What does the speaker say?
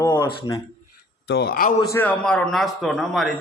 Toss ને. તો આવું છે અમારો નાસ્તો ને અમારી.